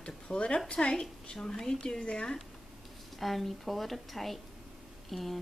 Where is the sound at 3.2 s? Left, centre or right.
Centre.